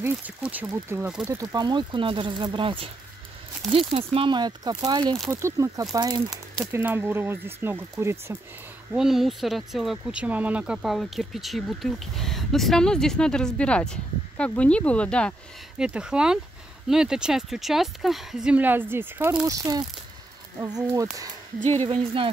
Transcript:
Видите, куча бутылок. Вот эту помойку надо разобрать. Здесь мы с мамой откопали. Вот тут мы копаем топинамбуры. Вот здесь много курицы. Вон мусора целая куча мама накопала. Кирпичи и бутылки. Но все равно здесь надо разбирать. Как бы ни было, да, это хлам. Но это часть участка. Земля здесь хорошая. Вот. Дерево, не знаю.